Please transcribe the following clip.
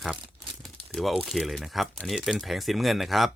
ครับ ถือว่าโอเคเลยนะครับ อันนี้เป็นแผงสีน้ำเงินนะครับ